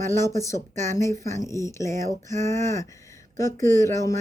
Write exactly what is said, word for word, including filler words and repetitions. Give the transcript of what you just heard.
มาเล่าประสบการณ์ให้ฟังอีกแล้วค่ะ ก็คือเรามา